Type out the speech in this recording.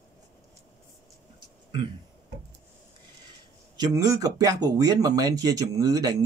ជំងឺក្រពះពោះវៀនមិនមែនជាជំងឺដែល